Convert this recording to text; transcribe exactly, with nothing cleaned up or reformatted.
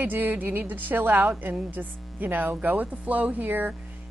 Dude, you need to chill out and just, you know, go with the flow here.